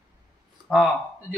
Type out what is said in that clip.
啊，这就。